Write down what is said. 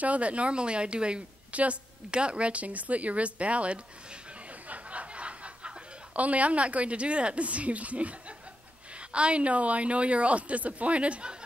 Show that normally I do a just gut-wrenching slit-your-wrist ballad. Only I'm not going to do that this evening. I know you're all disappointed.